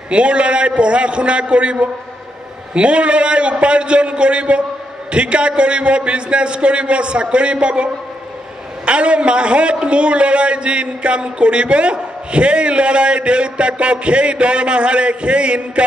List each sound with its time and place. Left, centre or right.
0.1 s a man's voice: right